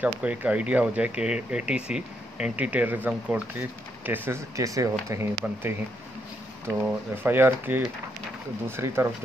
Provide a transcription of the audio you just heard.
आपको एक आइडिया हो जाए कि ATC anti terrorism code के केसेस कैसे होते हैं, बनते हैं। तो FIR की दूसरी तरफ।